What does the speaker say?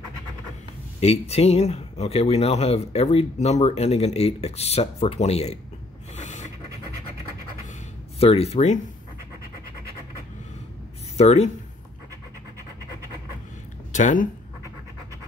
18. Okay, we now have every number ending in 8 except for 28. 33, 30, 10,